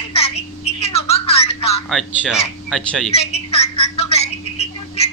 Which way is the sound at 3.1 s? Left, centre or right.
Centre.